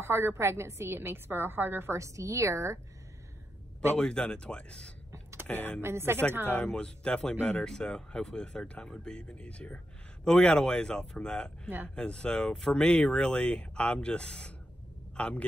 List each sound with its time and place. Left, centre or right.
0.0 s a woman's voice: right
3.9 s speech: centre
5.8 s a woman's voice: right
6.5 s speech: centre